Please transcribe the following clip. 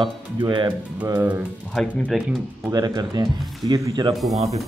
आप जो है हाइकिंग ट्रैकिंग वगैरह करते हैं तो ये फीचर आपको वहाँ पे।